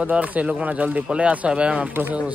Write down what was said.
ସେ ଲୋକମାନେ ଜଲ୍ଦି ପଲେଇ ଆସ। ଏବେ ଆମେ ପ୍ରୋସେସନ୍।